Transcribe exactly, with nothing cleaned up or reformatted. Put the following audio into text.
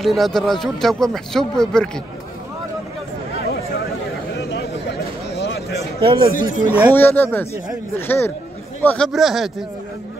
لينا هذا الرجل تا هو محسوب بركي. خويا لاباس بخير وخبره هاتي.